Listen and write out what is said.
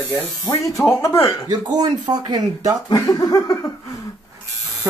Again. What are you talking about? You're going fucking dirty.